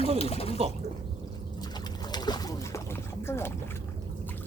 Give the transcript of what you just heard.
참돔이다, 참돔. 참돔이 안 봐.